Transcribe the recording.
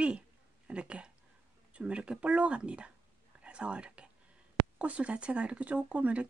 이렇게 좀 이렇게 볼록합니다. 그래서 이렇게 꽃술 자체가 이렇게 조금 이렇게.